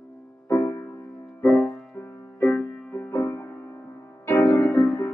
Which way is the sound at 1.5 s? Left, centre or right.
Left.